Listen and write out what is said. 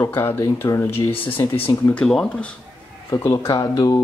Trocado em torno de 65 mil quilômetros. Foi colocado